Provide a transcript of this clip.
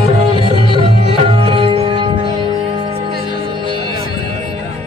(no speech)